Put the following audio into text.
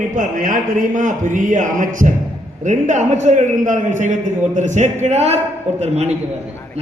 நிற்பார். நான் யார் தெரியுமா? பெரிய அமைச்சர். 2 அமைச்சர்கள் இருந்தார்கள் சைவத்துக்கு. ஒருத்தர் சேக்கிழார், ஒருத்தர் மாணிக்கவாசகர்.